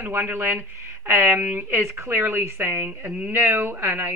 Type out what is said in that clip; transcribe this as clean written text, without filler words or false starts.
Wonderlin is clearly saying no, and I